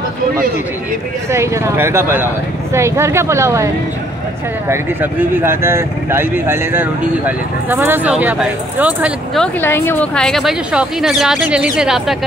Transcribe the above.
मक्खी चीनी। सही जनाब। घर का पला हुआ है। सही, घर का पला हुआ है। अच्छा जनाब। घर की सब्जी भी खाता है, दाल भी खा लेता है, रोटी भी खा लेता है। जबरदस्त हो गया भाई, जो खिलाएंगे वो खाएगा भाई। जो शौकीन हजरात हैं जल्दी से राब्ता कर।